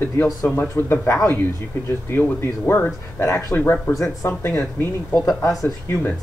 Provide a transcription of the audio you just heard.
To deal so much with the values. You could just deal with these words that actually represent something that's meaningful to us as humans.